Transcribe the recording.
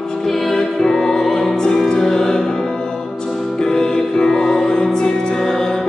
Gekreuzigter Gott, gekreuzigter.